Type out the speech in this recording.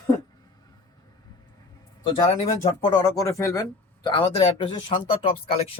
তো যারা নেবেন ঝটপট অর্ডার করে ফেলবেন। তো আমাদের অ্যাড্রেস শান্তা টপস কালেকশন।